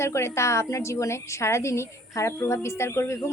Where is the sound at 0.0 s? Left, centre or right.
Left.